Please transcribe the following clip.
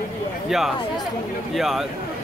Yeah.